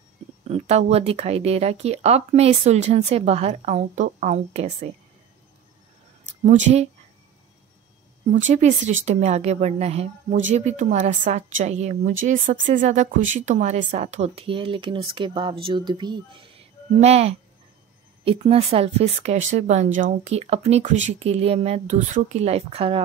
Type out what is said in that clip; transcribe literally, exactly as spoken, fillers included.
हुआ दिखाई दे रहा कि अब मैं इस उलझन से बाहर आऊं तो आऊं कैसे। मुझे मुझे भी इस रिश्ते में आगे बढ़ना है, मुझे भी तुम्हारा साथ चाहिए, मुझे सबसे ज़्यादा खुशी तुम्हारे साथ होती है, लेकिन उसके बावजूद भी मैं इतना सेल्फिश कैसे बन जाऊं कि अपनी खुशी के लिए मैं दूसरों की लाइफ खराब।